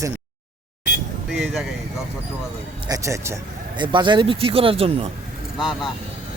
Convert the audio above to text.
এই জায়গায় জলছত্র বাজারে। আচ্ছা আচ্ছা, এই বাজারে বিক্রি করার জন্য? না না।